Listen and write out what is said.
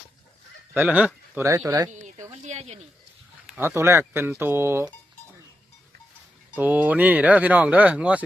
ใส่ละฮะตัวใดตัวใด นี่ตัวมันเลียอยู่นี่ อ๋อตัวแรกเป็นตัวนี้เด้อพี่น้องเด้องัว